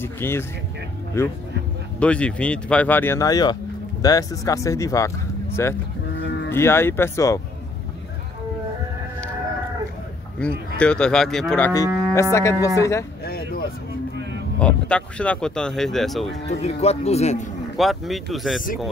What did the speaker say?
2,15, viu? 2,20, vai variando aí, ó. Dessa escassez de vaca, certo? E aí, pessoal, tem outras vaquinhas por aqui. Essa aqui é de vocês, é? É, nossa. Ó, tá custando a quanto uma rede dessa hoje? Tô pedindo 4.200. 4.200.